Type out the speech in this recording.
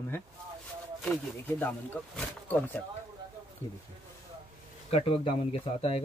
है। एक ये देखिए दामन का कॉन्सेप्ट, ये देखिए कटवर्क दामन के साथ आएगा।